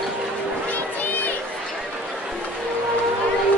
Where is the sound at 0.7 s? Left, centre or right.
Left.